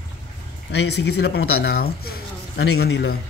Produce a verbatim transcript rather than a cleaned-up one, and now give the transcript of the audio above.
Ay, sige sila pangutana. Ano yung nila?